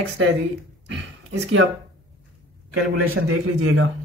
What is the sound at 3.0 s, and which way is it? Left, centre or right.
Speech, right.